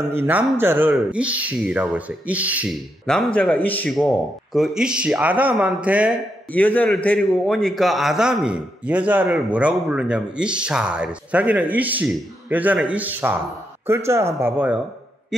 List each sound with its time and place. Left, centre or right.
0.1 s speech: centre
6.5 s speech: centre